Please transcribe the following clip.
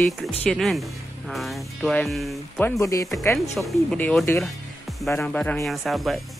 Description kan. Tuan puan boleh tekan Shopee, boleh order lah barang-barang yang sahabat.